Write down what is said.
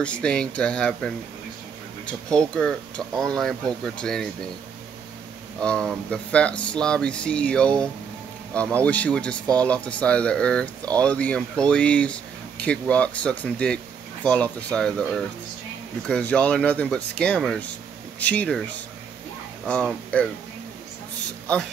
Worst thing to happen to poker, to online poker, to anything. The fat slobby CEO, I wish he would just fall off the side of the earth. All of the employees, kick rocks, suck some dick, fall off the side of the earth. Because y'all are nothing but scammers, cheaters.